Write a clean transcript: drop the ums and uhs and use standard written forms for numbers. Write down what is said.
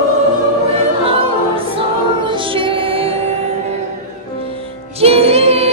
Will our sorrow share?